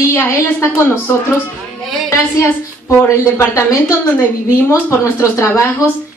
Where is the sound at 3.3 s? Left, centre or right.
Left.